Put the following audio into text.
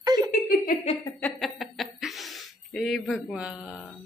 ए भगवान।